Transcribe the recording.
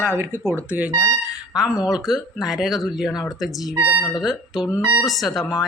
അവർക്ക് കൊടുത്തു കഴിഞ്ഞാൽ ആ മോൾക്ക് നരകതുല്യമാണ് അവിടുത്തെ ജീവിതം എന്നുള്ളത് 90%